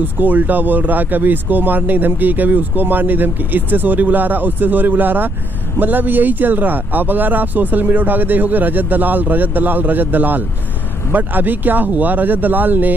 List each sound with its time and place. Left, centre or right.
0.0 s speech: right